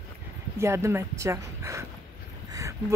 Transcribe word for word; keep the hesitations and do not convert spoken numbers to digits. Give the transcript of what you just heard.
Yardım edeceğim.